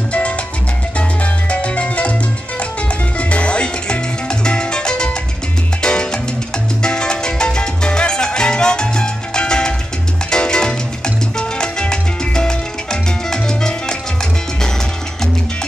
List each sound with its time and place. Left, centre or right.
0.9 s salsa music: left
3.2 s music: left
6.8 s salsa music: centre
10.3 s music: centre
11.3 s salsa music: centre